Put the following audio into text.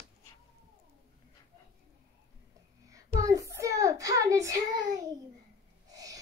Once upon a time.